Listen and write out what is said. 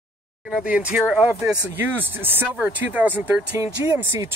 Out the interior of this used silver 2013 GMC.